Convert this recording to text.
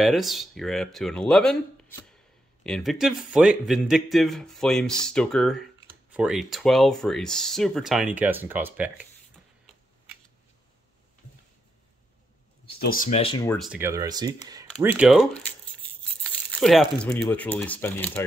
Status, you're up to an 11. And Vindictive Flamestoker for a 12 for a super tiny casting cost pack. Still smashing words together, I see. Rico. That's what happens when you literally spend the entire